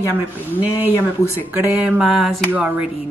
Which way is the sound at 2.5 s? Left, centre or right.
Right.